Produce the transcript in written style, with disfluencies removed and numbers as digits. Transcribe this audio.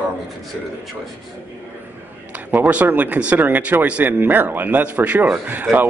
Army consider their choices. Well, we're certainly considering a choice in Maryland, that's for sure.